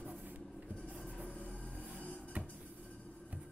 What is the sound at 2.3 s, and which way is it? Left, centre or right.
Music, right.